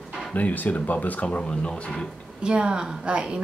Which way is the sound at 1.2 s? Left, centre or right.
Left.